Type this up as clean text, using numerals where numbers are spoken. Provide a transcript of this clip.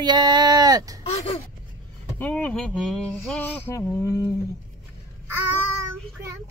Yet.